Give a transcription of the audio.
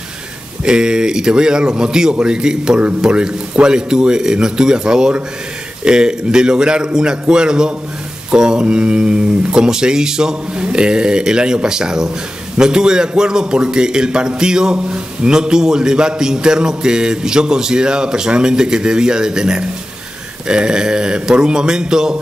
Y te voy a dar los motivos por el cual no estuve a favor de lograr un acuerdo con como se hizo el año pasado. No estuve de acuerdo porque el partido no tuvo el debate interno que yo consideraba personalmente que debía de tener. Por un momento.